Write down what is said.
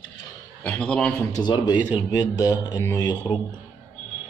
إحنا طبعا في انتظار بقية البيض ده انه يخرج.